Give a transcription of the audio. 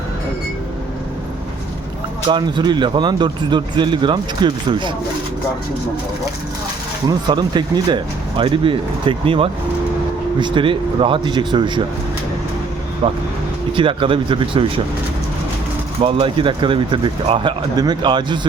Garnitürüyle falan 400-450 gram çıkıyor bir söğüş. Garnitürle beraber. Bunun sarım tekniği de ayrı bir tekniği var. Müşteri rahat yiyecek söğüşü. Bak 2 dakikada bitirdik söğüşü. Vallahi 2 dakikada bitirdik. Demek acil.